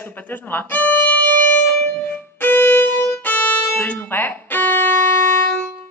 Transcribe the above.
Desculpa, 3 no Lá. 2 no Ré.